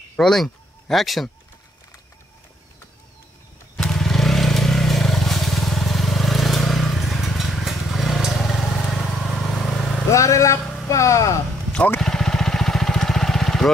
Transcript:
Rolling. Action. Lare lapa. Oke.